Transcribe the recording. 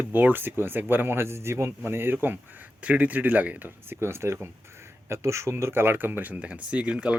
Bold sequence, একবারে মনে হয় যে জীবন, মানে এরকম 3D লাগে এটার সিকোয়েন্সটা এরকম। এত সুন্দর কালার কম্বিনেশন দেখেন, sea green colour.